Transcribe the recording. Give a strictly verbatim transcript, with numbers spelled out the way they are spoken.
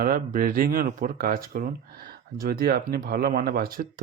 ব্রিডিংয়ের উপর কাজ করুন। যদি আপনি ভালো মানে বাছুর।